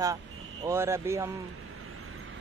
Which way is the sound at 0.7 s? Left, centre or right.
Centre.